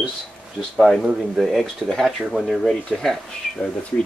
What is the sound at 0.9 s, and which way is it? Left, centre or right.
Speech, centre.